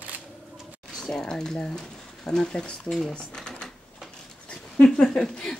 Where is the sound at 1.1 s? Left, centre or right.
Centre.